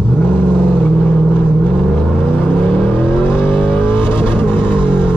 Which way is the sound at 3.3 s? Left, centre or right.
Left.